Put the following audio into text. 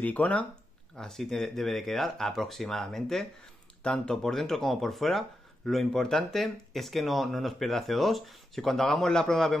Silicona, así debe de quedar aproximadamente, tanto por dentro como por fuera. Lo importante es que no nos pierda CO2. Si cuando hagamos la prueba vemos